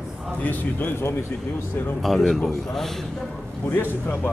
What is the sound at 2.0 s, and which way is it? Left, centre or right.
Speech, centre.